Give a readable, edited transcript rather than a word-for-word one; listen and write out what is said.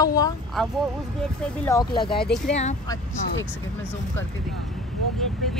हुआ? अब वो उस गेट पे भी लॉक लगा है, देख रहे हैं आप? अच्छा, एक सेकंड मैं जूम करके देखती हूँ। वो गेट पे भी।